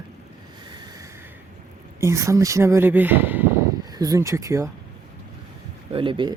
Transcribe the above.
İnsanın içine böyle bir hüzün çöküyor. Böyle bir.